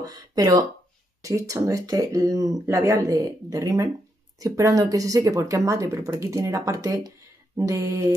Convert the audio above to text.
Pero estoy echando este labial de Rimmel. Estoy esperando que se seque porque es mate, pero por aquí tiene la parte de...